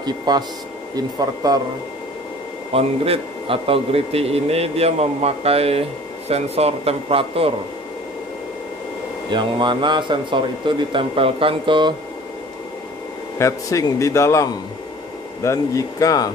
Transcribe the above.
Kipas inverter on grid atau Griddy ini dia memakai sensor temperatur, yang mana sensor itu ditempelkan ke heatsink di dalam, dan jika